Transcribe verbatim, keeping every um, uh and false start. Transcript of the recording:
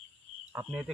আপনি এতে।